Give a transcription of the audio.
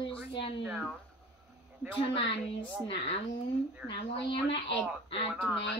Commands now. Now I am an admin.